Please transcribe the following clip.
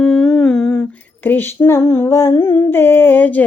కృష్ణం వందే.